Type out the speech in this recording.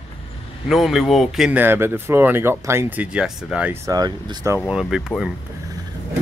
Normally walk in there, but the floor only got painted yesterday, so I just don't want to be putting